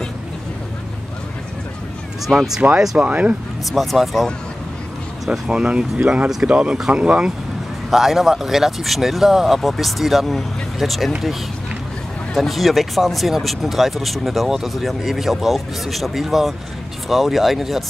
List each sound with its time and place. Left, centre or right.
2.2 s speech: centre
3.0 s speech: right
3.7 s speech: centre
5.5 s speech: right
7.9 s speech: centre
12.4 s speech: centre